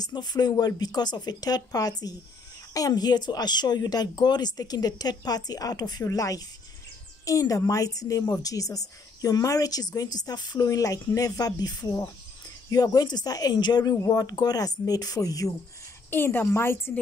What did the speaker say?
Not flowing well because of a third party. I am here to assure you that God is taking the third party out of your life. In the mighty name of Jesus, your marriage is going to start flowing like never before. You are going to start enjoying what God has made for you. In the mighty name.